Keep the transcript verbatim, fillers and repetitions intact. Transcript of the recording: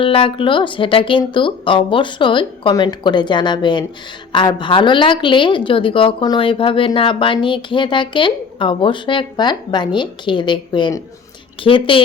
লাগলো সেটা কিন্তু অবশ্যই কমেন্ট করে জানাবেন। আর ভালো লাগলে যদি কখনো এভাবে না বানিয়ে খেয়ে থাকেন, অবশ্যই একবার বানিয়ে খেয়ে দেখবেন। খেতে।